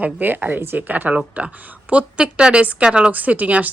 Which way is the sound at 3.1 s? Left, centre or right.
Right.